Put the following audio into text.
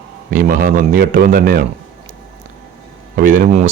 നീ മഹാ നന്ദി കെട്ടവൻ തന്നെയാണ്. അപ്പോൾ ഇതിന് മൂസ